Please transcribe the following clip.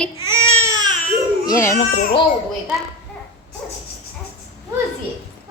એને નકરું રોવું જ હોય કા? શું છે?